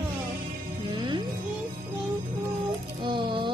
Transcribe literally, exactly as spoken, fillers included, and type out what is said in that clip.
Hmm? Oo.